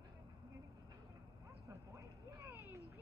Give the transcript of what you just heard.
That's a boy. Yay!